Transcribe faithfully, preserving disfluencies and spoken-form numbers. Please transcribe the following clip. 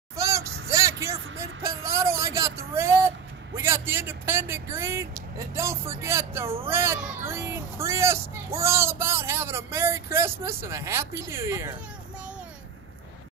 Folks, Zach here from Independent Auto. I got the red, we got the Independent green, and don't forget the red and green Prius. We're all about having a Merry Christmas and a Happy New Year.